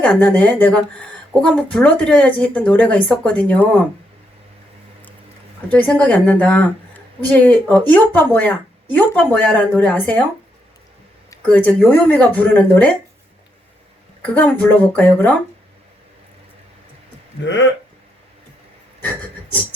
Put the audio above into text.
안 나네. 내가 꼭 한번 불러드려야지 했던 노래가 있었거든요. 갑자기 생각이 안 난다. 혹시 이 오빠 뭐야? 이 오빠 뭐야라는 노래 아세요? 그 저 요요미가 부르는 노래? 그거 한번 불러볼까요, 그럼? 네.